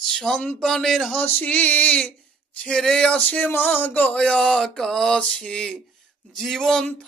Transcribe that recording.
সন্তানের হাসি ছেড়ে আসে মা গয়া কাশি, জীবন।